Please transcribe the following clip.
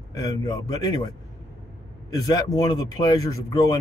And but anyway, is that one of the pleasures of growing